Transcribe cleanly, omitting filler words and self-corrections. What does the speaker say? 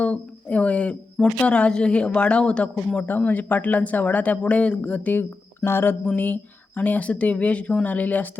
मोठा राज हे वाडा होता खूप मोठा, म्हणजे पाटलांचा वाडा. त्यापुढे ते नारद मुनी आणि असं ते वेश घेऊन आलेले असतात.